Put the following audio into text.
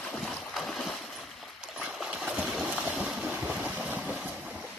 (no speech)